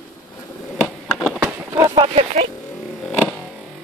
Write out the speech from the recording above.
Das war perfekt.